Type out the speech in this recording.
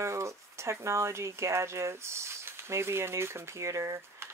So technology, gadgets, maybe a new computer.